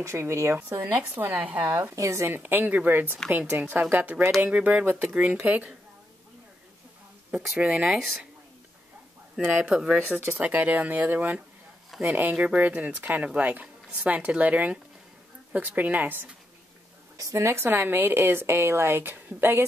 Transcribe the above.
Tree video. So the next one I have is an Angry Birds painting. So I've got the red Angry Bird with the green pig. Looks really nice. And then I put verses just like I did on the other one. And then Angry Birds, and it's kind of like slanted lettering. Looks pretty nice. So the next one I made is a, like, I guess